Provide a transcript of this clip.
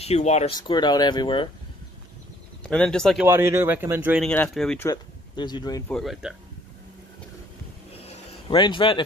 Pure water squirt out everywhere. And then just like your water heater, I recommend draining it after every trip. There's your drain for it right there. Range vent, if